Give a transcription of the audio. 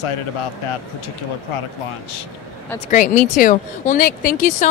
Excited about that particular product launch. That's great. Me too. Well, Nick, thank you so